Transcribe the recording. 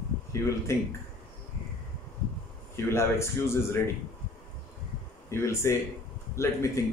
He will think. He will have excuses ready. He will say, let me think.